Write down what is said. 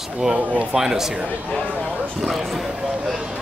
Will find us here.